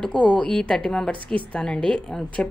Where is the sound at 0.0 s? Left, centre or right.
Centre.